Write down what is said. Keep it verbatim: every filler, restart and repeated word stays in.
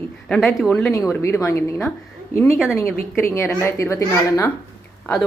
ரெண்டாயிரத்தி ஒன்றில் நீங்கள் ஒரு வீடு வாங்கியிருந்தீங்கன்னா இன்றைக்கி அதை நீங்கள் விற்கிறீங்க ரெண்டாயிரத்தி இருபத்தி நாலுன்னா அது.